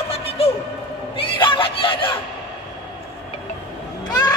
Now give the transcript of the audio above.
Itu tidak lagi ada.